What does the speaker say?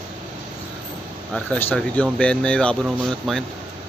Arkadaşlar, videomu beğenmeyi ve abone olmayı unutmayın.